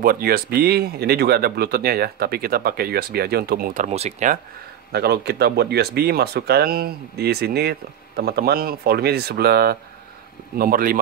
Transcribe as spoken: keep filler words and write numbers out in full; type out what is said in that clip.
Buat U S B, ini juga ada Bluetooth-nya ya, tapi kita pakai U S B aja untuk mutar musiknya. Nah, kalau kita buat U S B, masukkan di sini teman-teman, volumenya di sebelah nomor lima.